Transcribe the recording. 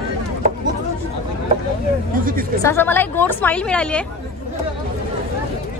असं मला एक गोड स्माईल मिळाली आहे.